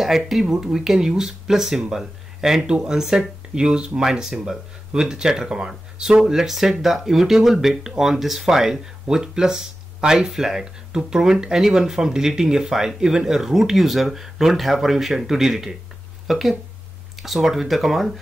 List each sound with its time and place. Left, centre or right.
0.0 s speech: centre
2.7 s speech: right
3.0 s speech: centre
3.5 s speech: right; by 18.2 s centre